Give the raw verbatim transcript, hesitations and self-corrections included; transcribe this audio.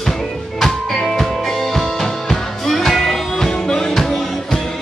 You make me feel.